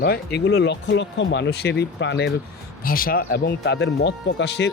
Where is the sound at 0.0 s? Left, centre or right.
Left.